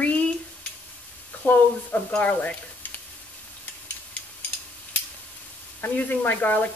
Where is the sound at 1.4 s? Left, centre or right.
Left.